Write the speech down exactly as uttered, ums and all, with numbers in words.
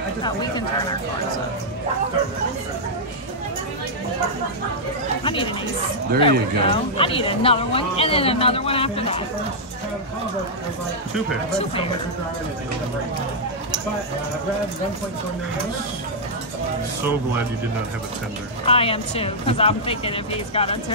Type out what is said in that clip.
Uh, we can turn our cards up. I need an ace. There, there you go. go. I need another one, and then another one after that. Two pair. Two pair. So glad you did not have a tender. I am too, because I'm thinking if he's got a tender.